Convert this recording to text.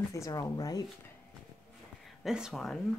These are all ripe. This one